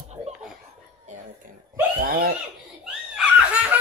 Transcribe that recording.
Yeah, okay. So I want.